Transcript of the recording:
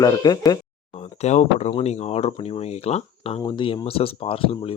இருக்குது. தேவைப்படுறவங்க நீங்கள் ஆர்டர் பண்ணி வாங்கிக்கலாம். நாங்கள் வந்து எம்எஸ்எஸ் பார்சல் மூலியம்.